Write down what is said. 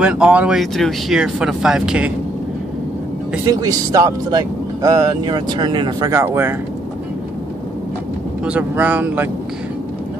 Went all the way through here for the 5K. I think we stopped like near a turn in, I forgot where. It was around like